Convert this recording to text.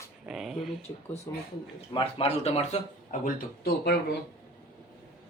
ಬಿಡು ಚಿಕ್ಕ ಸುಮ್ಮನೆ. ಮಾಡ್ಸು ಮಾಡ್ಸು, ಊಟ ಮಾಡ್ಸು. ಆ ಗುಳಿತು ತೋ ಉಪ್ಪಳ.